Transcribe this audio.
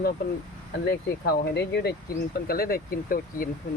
ว่าเพิ่นอันเลขสิเข้าให้ได้อยู่ได้กินเพิ่นก็เลยได้กินโต๊ะจีนเพิ่น